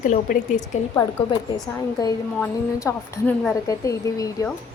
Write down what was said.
లోపలికి తీసుకెళ్ళి పడుకోబెట్టేసా. ఇంకా ఇది మార్నింగ్ నుంచి ఆఫ్టర్నూన్ వరకు అయితే ఇది వీడియో.